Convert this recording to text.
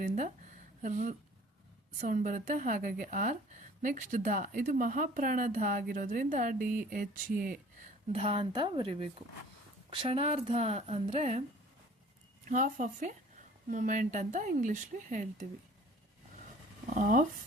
ರ್ ಸೌಂಡ್ ಬರುತ್ತೆ, ಹಾಗಾಗಿ R. Next the, ಇದು ಮಹಾಪ್ರಾಣ ಧ ಆಗಿರೋದ್ರಿಂದ DHA ಧ ಅಂತ ಬರಿಬೇಕು. ಕ್ಷಣಾರ್ಧ ಅಂದರೆ half of A moment ಅಂತ ಇಂಗ್ಲೀಷ್ಲಿ ಹೇಳ್ತೀವಿ. ಹಾಫ್.